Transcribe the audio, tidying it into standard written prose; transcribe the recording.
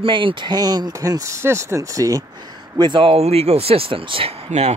Maintain consistency with all legal systems. Now,